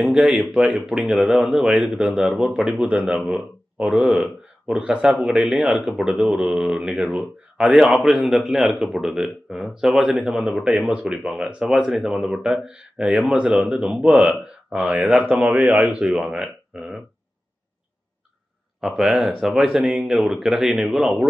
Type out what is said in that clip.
எங்கே எப்போ எப்படிங்கிறத வந்து வயதுக்கு தகுந்தாற்போல், படிப்புக்கு தகுந்தாற்போல் ஒரு ஒரு கசாப்பு கடையிலையும் அறுக்கப்படுது ஒரு நிகழ்வு. அதே ஆப்ரேஷன் தேட்டர்லேயும் அறுக்கப்படுது. செவ்வாய் சனி சம்மந்தப்பட்ட எம்எஸ் படிப்பாங்க. செவ்வாய் சனி சம்மந்தப்பட்ட எம்எஸ்ல வந்து ரொம்ப யதார்த்தமாகவே ஆய்வு செய்வாங்க. அப்போ செவ்வாய் சனிங்கிற ஒரு கிரக இணைவுகள் அவ்வளோ.